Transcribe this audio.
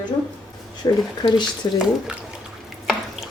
Şöyle bir karıştırayım.